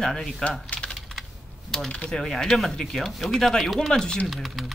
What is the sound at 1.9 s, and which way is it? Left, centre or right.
Speech, centre.